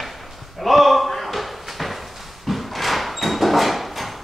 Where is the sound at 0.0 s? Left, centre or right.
Centre.